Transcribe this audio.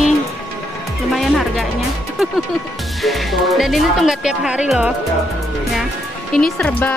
Lumayan harganya. Dan ini tuh nggak tiap hari loh ya. Ini serba.